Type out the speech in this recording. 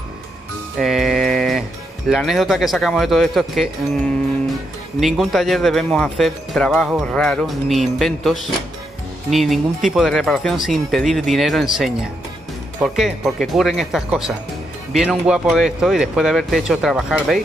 La anécdota que sacamos de todo esto es que ningún taller debemos hacer trabajos raros, ni inventos, ni ningún tipo de reparación sin pedir dinero en seña. ¿Por qué? Porque ocurren estas cosas. Viene un guapo de esto y después de haberte hecho trabajar, ¿veis?